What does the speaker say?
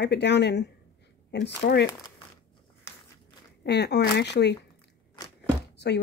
Wipe it down and store it. And oh, actually, so you.